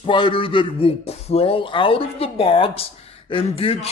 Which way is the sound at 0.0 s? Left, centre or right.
Centre.